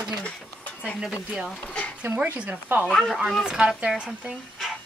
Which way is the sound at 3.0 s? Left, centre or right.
Centre.